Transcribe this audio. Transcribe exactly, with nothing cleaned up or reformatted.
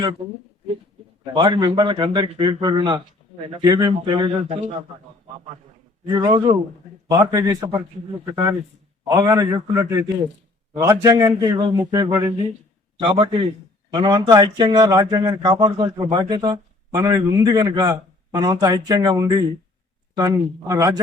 వారి మెంబర్లకు అందరికీ పేరు పేరున జేబీఎం తెలియజేస్తూ, ఈరోజు భారతదేశ పరిస్థితులు ఒకసారి అవగాహన చేసుకున్నట్టయితే రాజ్యాంగానికి ఈరోజు ముప్పు ఏర్పడింది. కాబట్టి మనమంతా ఐక్యంగా రాజ్యాంగాన్ని కాపాడుకోవాల్సిన బాధ్యత మనం ఇది ఉంది కనుక మనమంతా ఐక్యంగా ఉండి దాన్ని ఆ రాజ్యాంగ.